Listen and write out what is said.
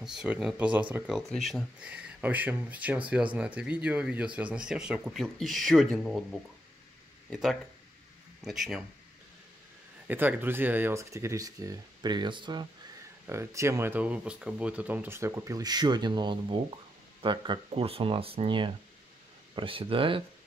Сегодня позавтракал отлично. В общем, с чем связано это видео? Видео связано с тем, что я купил еще один ноутбук. Итак, начнем. Итак, друзья, я вас категорически приветствую. Тема этого выпуска будет о том, что я купил еще один ноутбук, так как курс у нас не проседает.